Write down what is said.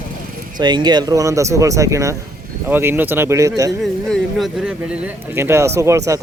So ಹಿಂಗೆ ಎಲ್ಲರೂ ಒಂದೊಂದು ಹಸುಗಳು ಸಾಕಿಣ, ಅವಾಗ ಇನ್ನೂ ಚೆನ್ನಾಗಿ ಬೆಳೆಯುತ್ತೆ. ಇನ್ನೂ ಇನ್ನೂ ದೂರ ಬೆಳೀಲಿ. ಯಾಕೆಂದರೆ ಹಸುಗಳು ಸಾಕು.